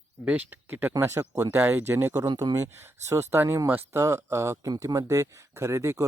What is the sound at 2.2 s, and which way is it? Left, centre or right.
Speech, right.